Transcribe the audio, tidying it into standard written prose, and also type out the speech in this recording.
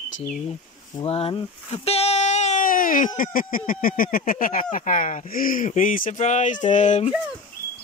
2, 1, boom! We surprised them.